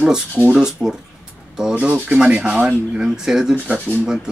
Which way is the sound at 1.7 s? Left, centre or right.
Right.